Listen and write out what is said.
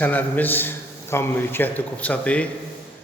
Sənədimiz tam mülkiyyətli kupçadır.